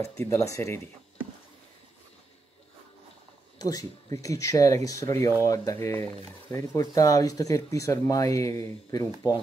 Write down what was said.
Partì dalla Serie D. Così, per chi c'era, chi se lo ricorda, che per riportare, visto che il Pisa ormai per un po'